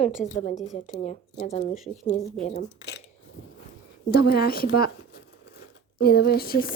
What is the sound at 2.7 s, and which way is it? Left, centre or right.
Speech, left.